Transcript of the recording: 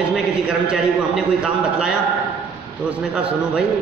में किसी कर्मचारी को हमने कोई काम बतलाया तो उसने कहा सुनो भाई,